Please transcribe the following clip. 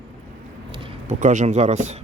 Покажемо зараз.